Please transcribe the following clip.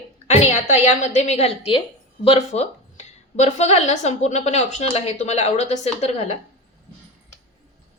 आणि आता यामध्ये मी घालतेय बर्फ. बर्फ घालणं संपूर्णपणे ऑप्शनल आहे, तुम्हाला आवडत असेल तर घाला.